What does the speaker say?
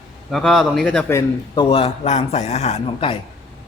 แล้วก็ตรงนี้ก็จะเป็นตัวรางใส่อาหารของไก่